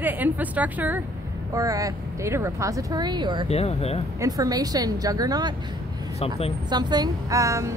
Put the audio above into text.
Infrastructure or a data repository or information juggernaut. Something. Something.